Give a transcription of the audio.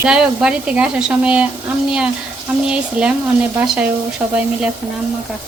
যাই হোক, বাড়ি থেকে আসার সময় আম নিয়ে আইছিলাম, অনেক বাসায়ও সবাই মিলে এখন আম মাখা।